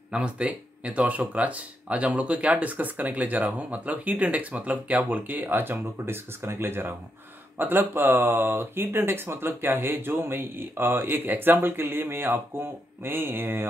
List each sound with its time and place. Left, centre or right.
0.1 s speech: centre; by 13.7 s right